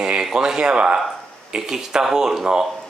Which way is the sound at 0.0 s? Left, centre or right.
Centre.